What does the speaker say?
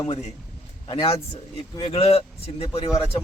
मध्ये आणि आज एक वेगळं शिंदे परिवाराच्या.